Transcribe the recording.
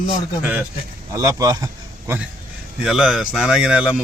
ನೋಡ್ಕೋಬೇಕಷ್ಟೇ. ಅಲ್ಲಪ್ಪ, ಕೊನೆ ಎಲ್ಲ ಸ್ನಾನ ಗಿನ ಎಲ್ಲ.